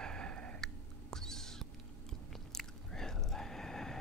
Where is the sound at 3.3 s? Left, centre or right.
Centre.